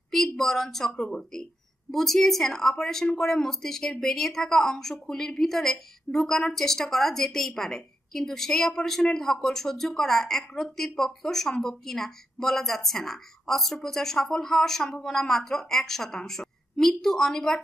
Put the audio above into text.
পীতবরণ চক্রবর্তী। বুঝিয়েছেন, অপারেশন করে মস্তিষ্কের বেরিয়ে থাকা অংশ খুলির ভিতরে ঢোকানোর চেষ্টা করা যেতেই পারে, কিন্তু সেই অপারেশনের ধকল সহ্য করা একরত্তির পক্ষেও সম্ভব কিনা বলা যাচ্ছে না। অস্ত্রোপচার সফল হওয়ার সম্ভাবনা মাত্র 1%। মৃত্যু অনিবার্য।